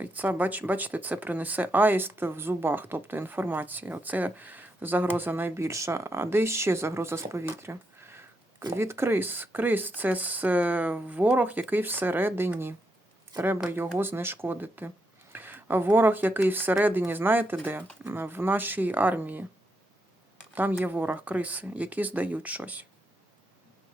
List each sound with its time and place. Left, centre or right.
0.0 s speech: right
20.6 s speech: right